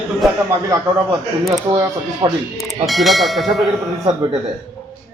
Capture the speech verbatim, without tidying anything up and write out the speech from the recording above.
तुम्ही आता मागील आठवडाभर तुम्ही असो या सतीश पाटील अ, फिरत आहात, कशा प्रकारे प्रतिसाद भेटत आहे?